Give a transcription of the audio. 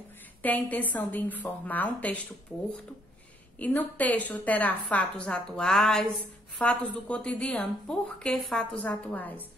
Tem a intenção de informar, um texto curto, e no texto terá fatos atuais, fatos do cotidiano. Por que fatos atuais?